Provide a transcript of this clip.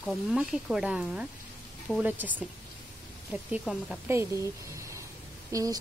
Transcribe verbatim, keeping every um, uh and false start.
కొమ్మకి కూడా పూలు వచ్చేసినాయి, ప్రతి కొమ్మకి. అప్పుడే ఇది ఈ.